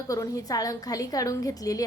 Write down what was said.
करून ही चाळण खाली काढून घेतलेली.